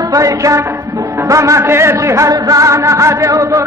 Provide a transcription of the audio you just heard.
پەیکەن بە مەکێکی هەرزانە ئەبێ و.